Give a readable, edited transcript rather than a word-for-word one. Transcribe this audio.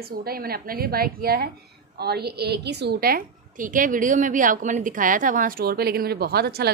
Suit है, ये मैंने अपने लिए बाय किया है और ये एक ही सूट है, ठीक है। वीडियो में भी आपको मैंने दिखाया था वहाँ स्टोर पे, लेकिन मुझे बहुत अच्छा लगा।